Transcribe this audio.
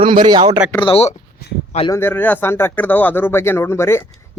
ನೋಡೋಣ ಬರ್ರಿ ಯಾವ ಟ್ರ್ಯಾಕ್ಟರ್ದಾವು. ಅಲ್ಲೊಂದು ಎರಡು ಸಣ್ಣ ಟ್ರ್ಯಾಕ್ಟರ್ದಾವು, ಅದ್ರ ಬಗ್ಗೆ ನೋಡೋಣ ಬರ್ರಿ.